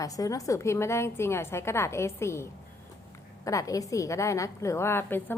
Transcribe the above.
ซื้อหนังสือพิมพ์ไม่ได้จริงๆอ่ะใช้กระดาษ A4 กระดาษ A4 ก็ได้นะ หรือว่าเป็นส